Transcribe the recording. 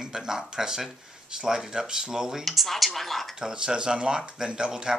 But not press it. Slide it up slowly. Slide to unlock. Till it says unlock, then double tap.